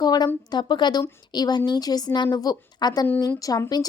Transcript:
తప్పు కదూ. ఇవన్నీ చేసిన నువ్వు అతన్ని చంపించ.